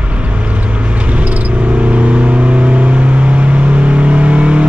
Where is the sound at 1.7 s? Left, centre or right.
Right.